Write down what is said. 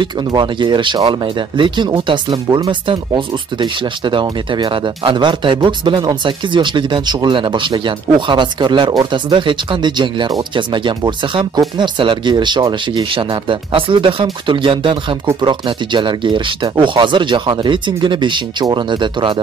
Unvoniga erisha olmaydi, lekin u taslim bo'lmasdan o'z ustida ishlashda davom etaveradi. Anvar tayboks bilan 18 yoshligidan shug'ullana boshlagan. U havaskorlar o'rtasida hech qanday janglar o'tkazmagan bo'lsa ham, ko'p narsalarga erisha olishiga ishonardi. Aslida ham kutilgandan ham ko'proq natijalarga erishdi. U hozir jahon reytingini 5-o'rinida turadi.